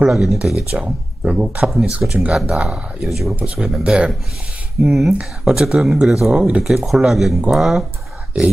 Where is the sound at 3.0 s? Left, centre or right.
Centre.